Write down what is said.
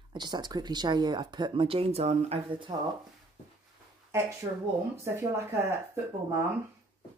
I just like to quickly show you, I've put my jeans on over the top. Extra warmth. So if you're like a football mum,